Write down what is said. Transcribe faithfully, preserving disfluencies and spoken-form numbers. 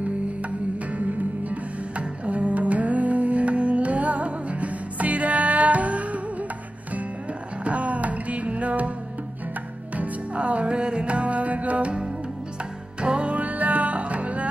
Oh, love, see that I didn't know, but you already know how it goes. Oh, love, love.